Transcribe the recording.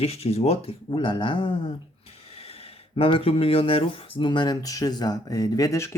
30 zł, ulala. Mamy Klub Milionerów z numerem 3 za dwie dyszki.